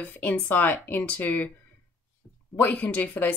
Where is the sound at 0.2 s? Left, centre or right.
Left.